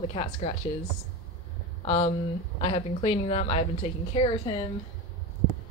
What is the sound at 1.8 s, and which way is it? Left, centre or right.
Speech, left.